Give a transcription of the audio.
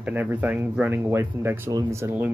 And everything, running away from Dexter Lumis and